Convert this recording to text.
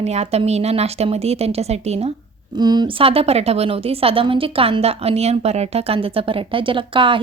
आणि आता मी ना नाश्त्यामध्ये त्यांच्यासाठी ना साधा पराठा बनवते. साधा म्हणजे कांदा अनियन पराठा, कांद्याचा पराठा, ज्याला काही.